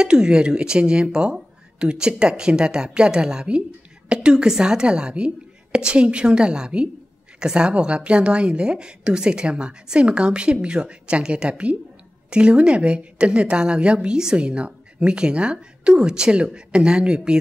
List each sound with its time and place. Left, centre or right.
0.0 s a woman's voice: centre